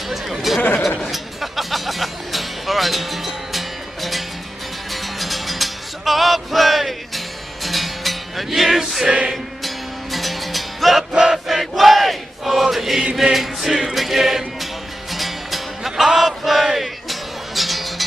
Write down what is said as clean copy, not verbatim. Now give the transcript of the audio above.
All right. So I'll play and you sing. The perfect way for the evening to begin. Now I'll play.